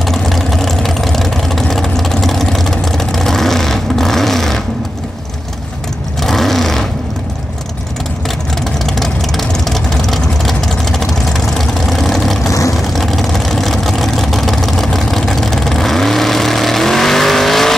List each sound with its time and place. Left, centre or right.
0.0 s vehicle: centre
6.2 s vehicle: centre
9.0 s vehicle: centre
12.4 s vehicle: left
12.7 s vehicle: centre